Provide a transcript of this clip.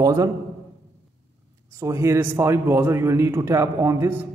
Browser. So here is Safari browser. You will need to tap on this.